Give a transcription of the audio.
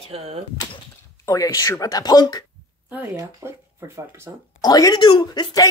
Oh yeah, you sure about that, punk? Oh yeah, like 45%. All you gotta do is take.